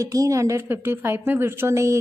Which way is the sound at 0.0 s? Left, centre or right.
Right.